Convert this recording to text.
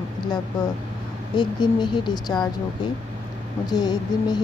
मतलब एक दिन में ही डिस्चार्ज हो गई। मुझे एक दिन में ही।